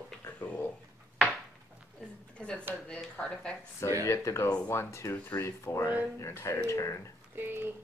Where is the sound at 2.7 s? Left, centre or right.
Centre.